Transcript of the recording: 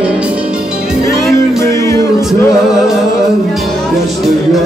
Gülmeyi unutan yaşlı.